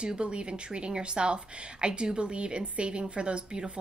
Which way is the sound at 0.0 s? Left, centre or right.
Right.